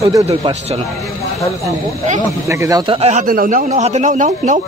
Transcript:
ওদের ওই পাশ চলো, দেখে দাও তো, হাতে নাও, নাও নাও, হাতে নাও, নাও নাও।